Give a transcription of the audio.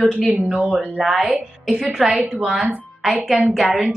No lie. If you try it once, I can guarantee